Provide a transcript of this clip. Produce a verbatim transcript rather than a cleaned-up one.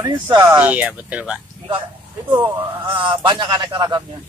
Indonesia. Iya, betul, Pak. Enggak, itu uh, banyak aneka ragamnya.